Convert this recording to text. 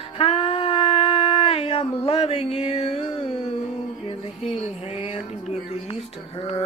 Hi, I'm loving you. In the healing hand, you really used to her.